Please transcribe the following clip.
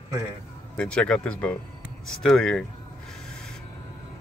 Then check out this boat. Still here.